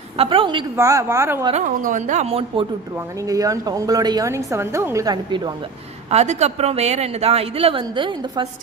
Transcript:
அப்புறம் உங்களுக்கு வாரம் வாரம் அவங்க வந்து அமௌண்ட் போட்டு விட்ருவாங்க. நீங்கள் உங்களோட ஏர்னிங்ஸை வந்து உங்களுக்கு அனுப்பிடுவாங்க. அதுக்கப்புறம் வேறு என்னதான் இதில் வந்து இந்த ஃபஸ்ட்